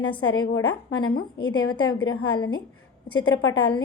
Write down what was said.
సరే కూడా మనము ఈ దేవతా విగ్రహాలని, చిత్రపటాలని.